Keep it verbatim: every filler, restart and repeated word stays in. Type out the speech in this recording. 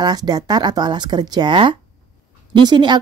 Alas datar atau alas kerja. Di sini aku